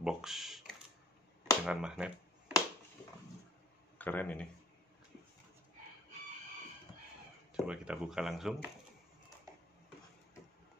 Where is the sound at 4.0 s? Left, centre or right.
Centre.